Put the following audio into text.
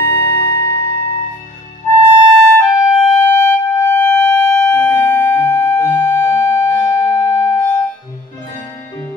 (no speech)